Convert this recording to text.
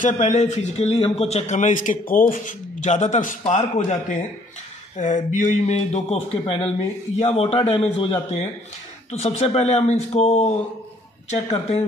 सबसे पहले फिजिकली हमको चेक करना है, इसके कोफ ज़्यादातर स्पार्क हो जाते हैं BOE में, दो कोफ के पैनल में, या वाटर डैमेज हो जाते हैं। तो सबसे पहले हम इसको चेक करते हैं।